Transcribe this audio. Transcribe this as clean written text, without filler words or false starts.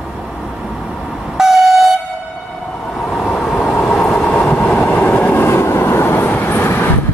(no speech)